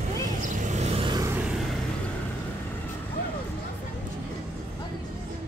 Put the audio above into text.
(no speech)